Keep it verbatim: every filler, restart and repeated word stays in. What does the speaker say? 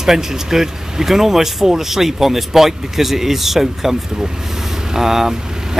Suspension's good. You can almost fall asleep on this bike because it is so comfortable. Um,